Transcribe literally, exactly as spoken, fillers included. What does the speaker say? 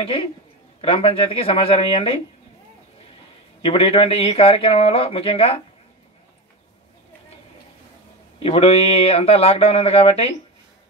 గ్రామ పంచాయతీకి సమాచారం ఇవ్వండి. ఇప్పుడు ఇటువంటి ఈ కార్యక్రమంలో ముఖ్యంగా ఇప్పుడు ఈ అంతా లాక్డౌన్ ఉంది కాబట్టి.